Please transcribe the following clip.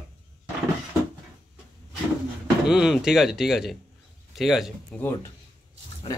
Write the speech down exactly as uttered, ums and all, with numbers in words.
হুম হুম ঠিক আছে, ঠিক আছে, ঠিক আছে, গুড। আরে।